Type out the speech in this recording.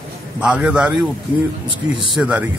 भागीदारी उतनी उसकी हिस्सेदारी।